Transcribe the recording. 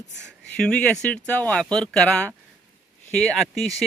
Humic ॲसिडचा वापर करा, हे अतिशय.